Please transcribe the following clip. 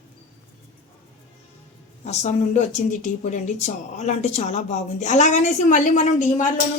అస్సాం నుండి వచ్చింది టీ పొడి అండి. చాలా అంటే చాలా బాగుంది. అలాగనేసి మళ్ళీ మనం డీమార్ట్లో.